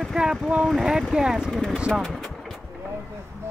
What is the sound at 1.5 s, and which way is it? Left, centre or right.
Speech, centre.